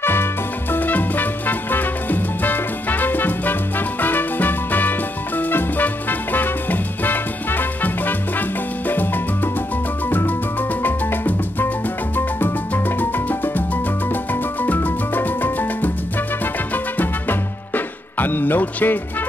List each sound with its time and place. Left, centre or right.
0.0 s music: left